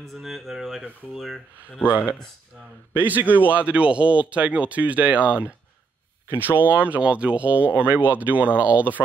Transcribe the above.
In it that are like a cooler. In a sense. Basically, we'll have to do a whole Technical Tuesday on control arms, and we'll have to do a whole, or maybe we'll have to do one on all the front.